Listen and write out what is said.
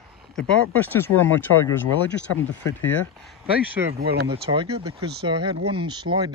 The Barkbusters were on my Tiger as well. They just happened to fit here. They served well on the Tiger because I had one slide